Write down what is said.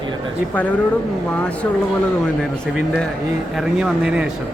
ഈ പലവരോടും വാശിയുള്ള പോലെ തോന്നുന്നായിരുന്നു സിബിന്റെ ഈ ഇറങ്ങി വന്നതിന് ശേഷം.